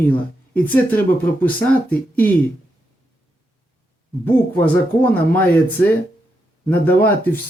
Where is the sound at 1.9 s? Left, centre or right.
Centre.